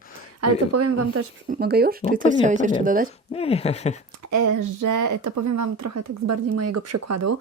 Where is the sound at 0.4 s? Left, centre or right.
Right.